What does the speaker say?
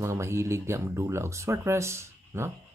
Mga mahilig diya modula og Swertres, no?